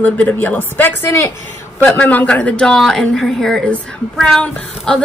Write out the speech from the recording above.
Little bit of yellow specks in it, but my mom got her the doll and her hair is brown. Although